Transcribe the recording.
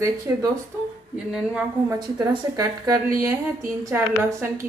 देखिए दोस्तों, ये नेनुआ को हम अच्छी तरह से कट कर लिए हैं। 3-4 लहसुन की।